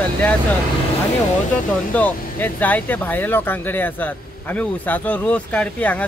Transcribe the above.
जाल्ले आसात आनी हो जो धंदो हे जायते भायल्या लोकां कडेन आसात. आमी उसाचो रोस काडपी हांगा.